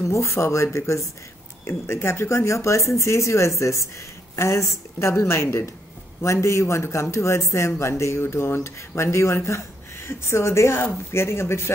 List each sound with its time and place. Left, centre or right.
0.0 s speech: left